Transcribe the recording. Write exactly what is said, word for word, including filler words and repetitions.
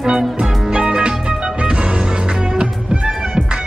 (no speech)